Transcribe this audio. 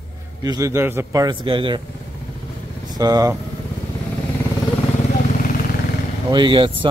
Usually there's a Paris guy there. So we get some.